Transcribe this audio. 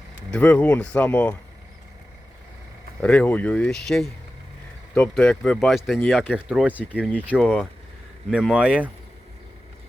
Двигун саморегулюючий. Тобто, як ви бачите, ніяких тросиків, нічого немає.